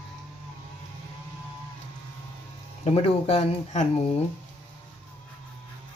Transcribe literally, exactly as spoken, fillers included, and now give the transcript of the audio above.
เรามาดูการหั่นหมู